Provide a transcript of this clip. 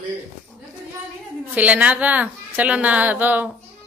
Φιλενάδα, θέλω να δω.